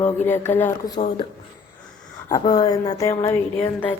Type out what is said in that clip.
ബ്ലോഗിലേക്ക് എല്ലാവർക്കും സ്വാഗതം. അപ്പോൾ ഇന്നത്തെ നമ്മളെ വീഡിയോ എന്താ?